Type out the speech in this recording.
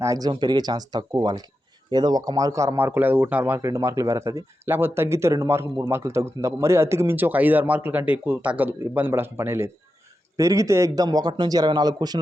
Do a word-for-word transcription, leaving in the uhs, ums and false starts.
Maximum పెరిగే chance తక్కువ వాళ్ళకి. ఏదో ఒక మార్కు, అర మార్కు, లేదా ఒకటిన్నర మార్కు, రెండు మార్కులు పెరుగుతుంది. లేకపోతే తగ్గితే రెండు మార్కులు, మూడు మార్కులు తగ్గుతుంది తప్ప మరీ అతికి మించి ఒక ఐదు ఆరు మార్కుల కంటే ఎక్కువ తగ్గదు. ఇబ్బంది పడాల్సిన పనే లేదు. పెరిగితే ఎగ్దమ్ ఒకటి నుంచి ఇరవై నాలుగు క్వశ్చన్లు.